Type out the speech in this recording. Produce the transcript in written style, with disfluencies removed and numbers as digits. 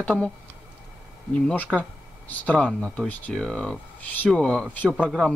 Поэтому немножко странно. То есть все программное.